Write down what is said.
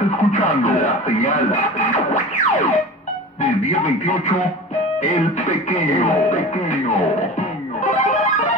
Escuchando la señal de 1028, El Pequeño.